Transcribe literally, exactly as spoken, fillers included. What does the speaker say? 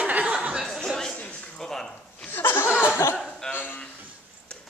Hold on. Um.